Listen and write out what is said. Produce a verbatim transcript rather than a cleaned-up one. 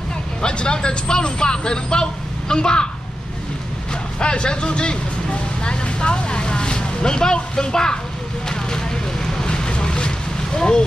来，一人提一包两百，提两包两百。哎，咸酥鸡。来两包来。两包两百。哦。